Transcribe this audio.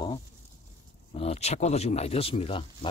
채과도 지금 많이 됐습니다.